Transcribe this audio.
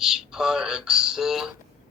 18x.